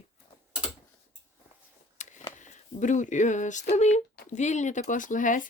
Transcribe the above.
Штани вільні, також легесенькі.